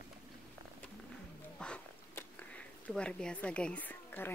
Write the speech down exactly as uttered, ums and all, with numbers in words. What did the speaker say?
Oh, luar biasa, gengs, keren.